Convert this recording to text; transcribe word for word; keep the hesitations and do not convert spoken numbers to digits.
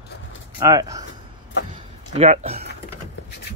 All right, we got.